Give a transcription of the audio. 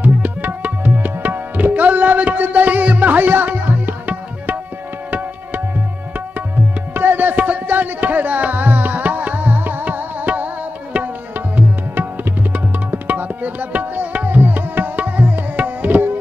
कल विच दई माहिया जेड़े सज्जन खड़ा वत लभदे।